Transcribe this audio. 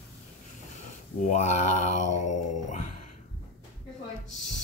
Wow. Here, boy.